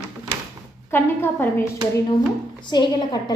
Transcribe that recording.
కన్యకా పరమేశ్వరి నోము, సేగల కట్టల.